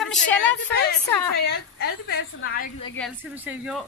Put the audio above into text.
Michelle er følsom. Alt det bedste. Nej, jeg gider ikke altid, Michelle. Jo.